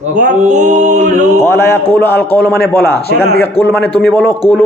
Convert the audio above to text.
ওয়াকুলু। ক্বালা ইয়াকুলু আল কওলু মানে বলা, সেখান থেকে কুল মানে তুমি বলো, কুলু।